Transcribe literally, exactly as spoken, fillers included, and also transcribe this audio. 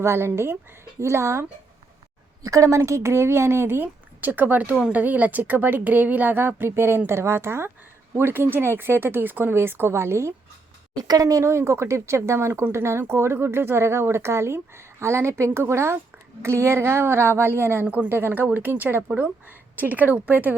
ఇవ్వాలండి. ఇలా ఇక్కడ మనకి గ్రేవీ అనేది చిక్కబడుతూ ఉంటుంది. ఇలా చిక్కబడి గ్రేవీ లాగా ప్రిపేర్ అయిన తర్వాత ఉడికించిన ఎగ్స్ అయితే తీసుకొని వేసుకోవాలి. ఇక్కడ నేను ఇంకొక టిప్ చెప్దాం అనుకుంటున్నాను. కోడిగుడ్లు త్వరగా ఉడకాలి, అలానే పెంకు కూడా క్లియర్గా రావాలి అని అనుకుంటే కనుక ఉడికించేటప్పుడు చిటికెడు ఉప్పు అయితే.